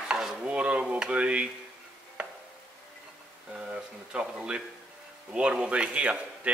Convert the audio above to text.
So the water will be from the top of the lip. The water will be here,